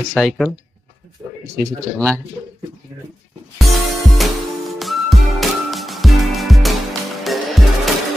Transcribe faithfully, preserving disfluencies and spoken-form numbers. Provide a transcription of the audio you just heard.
Cycle इसी से चलना है।